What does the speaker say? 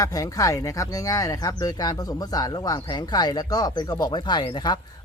แผงไข่นะครับง่ายๆนะครับ โดยการผสมผสานระหว่างแผงไข่แล้วก็เป็นกระบอกไม้ไผ่นะครับ